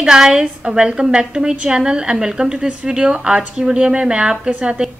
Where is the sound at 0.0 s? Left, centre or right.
Centre.